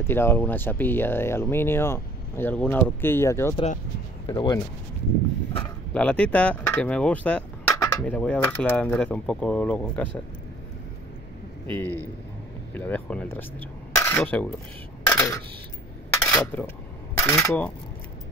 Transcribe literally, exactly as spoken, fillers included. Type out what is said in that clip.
He tirado alguna chapilla de aluminio y alguna horquilla que otra, pero bueno. La latita que me gusta, mira, voy a ver si la enderezo un poco luego en casa y, y la dejo en el trastero. Dos euros, tres, cuatro, cinco.